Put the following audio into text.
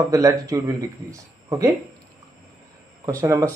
Of the latitude will decrease. Okay. Question number